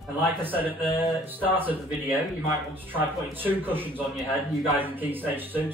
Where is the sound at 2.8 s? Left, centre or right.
Right.